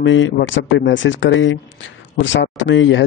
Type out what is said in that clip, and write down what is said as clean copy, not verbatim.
में व्हाट्सएप पे मैसेज करें और साथ में यह।